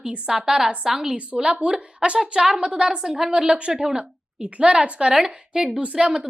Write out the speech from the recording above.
सातारा, सांगली, सोलापूर अशा 4 मतदारसंघांवर लक्ष ठेवणं. इथलं राजकारण थेट दुसऱ्या.